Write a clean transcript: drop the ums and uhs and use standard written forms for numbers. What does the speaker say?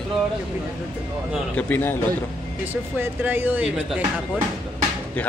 ¿Qué opina del otro? Eso fue traído de Japón. De